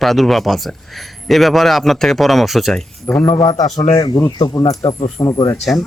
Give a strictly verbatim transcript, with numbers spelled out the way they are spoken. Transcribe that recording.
প্রাদুর্ভাব আছে। এ ব্যাপারে আপনার থেকে পরামর্শ চাই। ধন্যবাদ, আসলে গুরুত্বপূর্ণ একটা প্রশ্ন করেছেন।